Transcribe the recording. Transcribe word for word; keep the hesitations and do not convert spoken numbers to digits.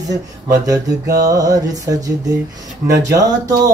मददगार सजदे न जातो।